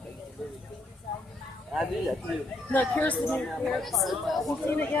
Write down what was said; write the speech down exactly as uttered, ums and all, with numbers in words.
I do that too. Look, here's the new deer park. Have you seen it yet?